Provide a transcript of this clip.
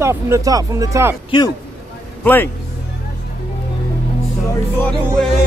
From the top, from the top. Cue. Play. Sorry for the way.